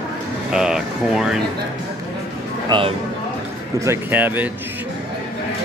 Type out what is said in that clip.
Corn, looks like cabbage.